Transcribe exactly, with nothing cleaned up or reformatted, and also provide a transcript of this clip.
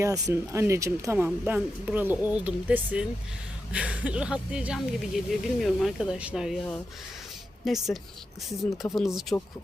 Gelsin, anneciğim tamam ben buralı oldum desin. Rahatlayacağım gibi geliyor. Bilmiyorum arkadaşlar ya. Neyse, sizin kafanızı çok